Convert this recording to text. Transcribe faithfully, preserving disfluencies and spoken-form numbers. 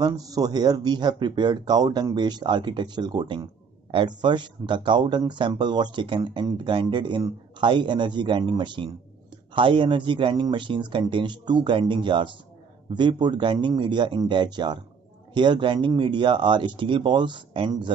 So here we have prepared cow dung based architectural coating. At first, the cow dung sample was taken and grinded in high energy grinding machine. High energy grinding machines contains two grinding jars. We put grinding media in that jar. Here grinding media are steel balls and